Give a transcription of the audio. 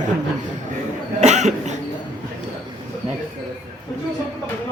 ಸಚಿವ ಸಂಪುಟ.